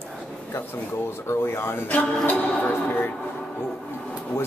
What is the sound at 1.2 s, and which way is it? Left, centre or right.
Speech, left.